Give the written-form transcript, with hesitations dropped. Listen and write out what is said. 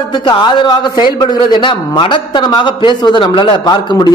ஆதரவாக செயல்படுகிறது என மடத்தனமாக பேசுவதை நம்மளால பார்க்க முடியும்.